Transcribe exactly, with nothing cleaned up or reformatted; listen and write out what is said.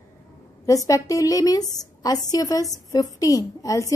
Respectively means H C F is fifteen, L C M.